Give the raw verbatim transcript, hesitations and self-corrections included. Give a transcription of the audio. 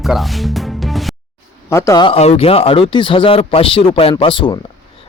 करा. आता अवघ्या अडोतीस हजार पाचशे रुपयांपासून.